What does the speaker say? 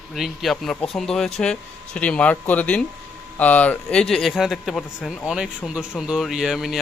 রিংটি আপনার পছন্দ হয়েছে সেটি মার্ক করে দিন। আর এই যে এখানে দেখতে পাচ্ছেন অনেক সুন্দর সুন্দর ইয়ামিনী।